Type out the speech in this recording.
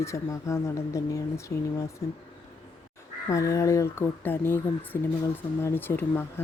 മഹാനടൻ തന്നെയാണ് ശ്രീനിവാസൻ. മലയാളികൾക്ക് ഒട്ടനേകം സിനിമകൾ സമ്മാനിച്ച ഒരു മഹാ.